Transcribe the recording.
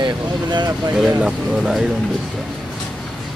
Miren la flor ahí donde está.